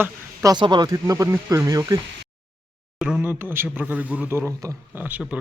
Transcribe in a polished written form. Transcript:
तासाभरात इथनं पण निघतोय मी. ओके मित्रांनो, तर अशा प्रकारे गुरुद्वारा होता अशा प्रकारे.